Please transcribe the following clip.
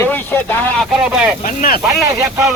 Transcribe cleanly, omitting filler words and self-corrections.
2410, 11 रुपये, 50, 51.